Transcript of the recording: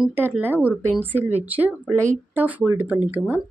சென்டரில் ஒரு பென்சில் வச்சு லைட்டாக ஃபோல்டு பண்ணிக்கோங்க.